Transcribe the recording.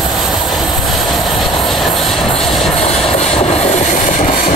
(no speech)